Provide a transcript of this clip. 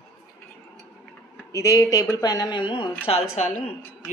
ఇదే టేబుల్ పైన మేము చాలాసార్లు.